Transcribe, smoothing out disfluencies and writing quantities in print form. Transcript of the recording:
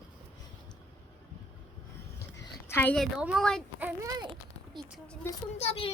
자, 이제 넘어갈 때는 2층 침대 손잡이를.